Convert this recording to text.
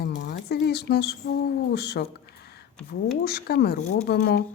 Нема, звісно ж, вушок. Вушка ми робимо.